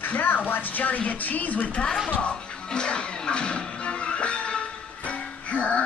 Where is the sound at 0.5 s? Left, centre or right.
Left.